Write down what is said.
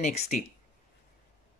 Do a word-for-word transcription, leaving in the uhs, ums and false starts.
N X T.